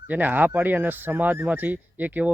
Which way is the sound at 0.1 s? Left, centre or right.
Right.